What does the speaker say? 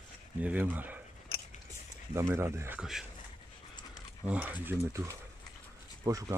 Nie wiem, ale damy radę jakoś. O, idziemy tu. Poszukamy.